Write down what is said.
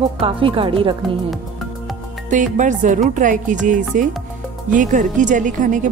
वो काफ़ी गाढ़ी रखनी है। तो एक बार ज़रूर ट्राई कीजिए इसे। ये घर की जेली खाने के।